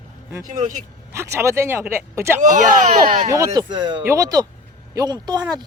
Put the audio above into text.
응. 힘으로 휙. 확 잡아당겨. 그래. 보자. 우와, 이야, 또 요것도 잘했어요. 요것도 요거 또 하나.